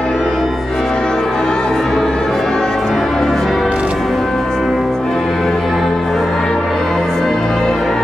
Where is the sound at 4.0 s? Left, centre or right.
Centre.